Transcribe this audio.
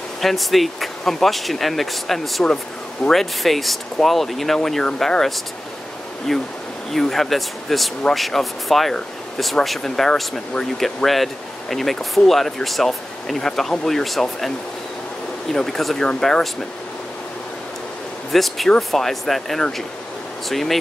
Hence the combustion and the sort of red-faced quality. You know, when you're embarrassed, you have this rush of fire, this rush of embarrassment where you get red and you make a fool out of yourself and you have to humble yourself, and, you know, because of your embarrassment. This purifies that energy. So you may